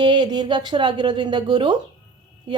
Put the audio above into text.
A ದೀರ್ಘಾಕ್ಷರ ಆಗಿರೋದ್ರಿಂದ ಗುರು.